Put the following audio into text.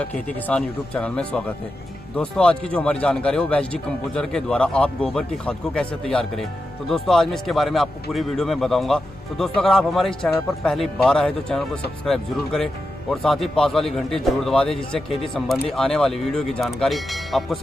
खेती किसान YouTube channel में स्वागत है। दोस्तों आज की जो हमारी जानकारी है वो वेस्ट डिकम्पोजर के द्वारा आप गोबर की खाद को कैसे तैयार करें। तो दोस्तों आज मैं इसके बारे में आपको पूरी वीडियो में बताऊंगा। तो दोस्तों अगर आप हमारे इस चैनल पर पहली बार आए तो चैनल को सब्सक्राइब जरूर करें और साथ ही पास वाली घंटी जरूर दबा दें, जिससे खेती संबंधी आने वाली वीडियो की जानकारी आपको।